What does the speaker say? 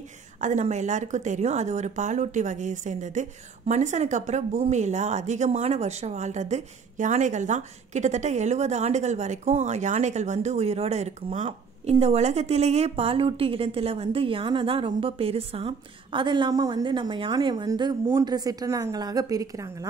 அது நம்ம எல்லாருக்கும் தெரியும். அது ஒரு பாலூட்டி வகையை சேர்ந்தது. மனுஷனுக்கு அப்புறம் பூமியில் அதிகமான வருஷம் வாழ்கிறது யானைகள் தான். கிட்டத்தட்ட 70 ஆண்டுகள் வரைக்கும் யானைகள் வந்து உயிரோடு இருக்குமா. இந்த உலகத்திலேயே பாலூட்டி இடத்துல வந்து யானை தான் ரொம்ப பெருசாக. அது இல்லாமல் வந்து நம்ம யானையை வந்து 3 சிற்றினங்களாக பிரிக்கிறாங்களாம்.